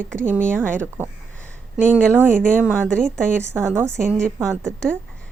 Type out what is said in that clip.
க்ரீமியாக இருக்கும். நீங்களும் இதே மாதிரி தயிர் சாதம் செஞ்சு பார்த்துட்டு.